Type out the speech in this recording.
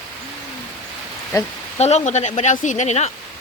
แต่ตกลงบ่ทันได้ บ่ได้เอาซี้นนั่นนี่เนาะ